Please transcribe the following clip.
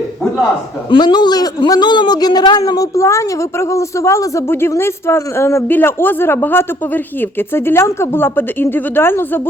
Будь ласка. В минулому генеральному плані ви проголосували за будівництво біля озера багатоповерхівки. Ця ділянка була під індивідуальну забудову.